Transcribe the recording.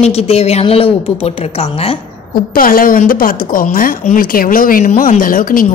இன்னைக்கு தேவையான அளவு உப்பு போட்டிருக்காங்க. உப்பு அளவு வந்து பார்த்துக்கோங்க. உங்களுக்கு எவ்வளோ வேணுமோ அந்த அளவுக்கு நீங்கள்.